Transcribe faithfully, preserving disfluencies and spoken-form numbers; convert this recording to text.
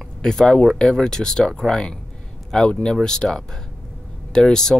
If I were ever to start crying, I would never stop. There is so